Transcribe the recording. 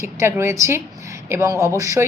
ঠিকঠাক রয়েছি এবং অবশ্যই।